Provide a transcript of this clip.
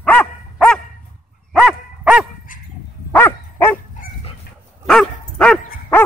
(no speech)